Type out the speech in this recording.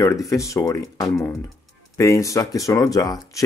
Difensori al mondo. Pensa che sono già